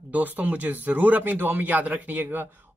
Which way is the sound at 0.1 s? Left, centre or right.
Right.